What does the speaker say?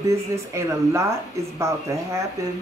Business, and a lot is about to happen.